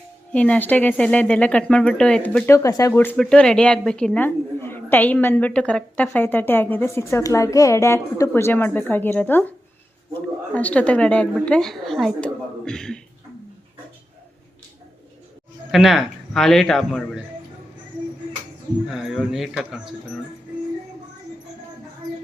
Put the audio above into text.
ಇನ್ನು ಅಷ್ಟೇ ಗೈಸ್, ಎಲ್ಲ ಇದೆಲ್ಲ ಕಟ್ ಮಾಡಿಬಿಟ್ಟು ಎತ್ಬಿಟ್ಟು ಕಸ ಗುಡಿಸ್ಬಿಟ್ಟು ರೆಡಿ ಆಗಬೇಕಿನ್ನು. ಟೈಮ್ ಬಂದುಬಿಟ್ಟು ಕರೆಕ್ಟಾಗಿ 5:30 ಆಗಿದೆ. 6 ಓ ಕ್ಲಾಕ್ಗೆ ಎಡೆ ಹಾಕ್ಬಿಟ್ಟು ಪೂಜೆ ಮಾಡಬೇಕಾಗಿರೋದು. ಅಷ್ಟೊತ್ತಿಗೆ ರೆಡಿ ಆಗಿಬಿಟ್ರೆ ಆಯಿತು. ಕನ್ನ, ಆ ಲೈಟ್ ಆಫ್ ಮಾಡಿಬಿಡಿ. ಹಾಂ, ಇವಾಗ ನೀಟಾಗಿ ಕಾಣಿಸುತ್ತೆ ನೋಡಿ.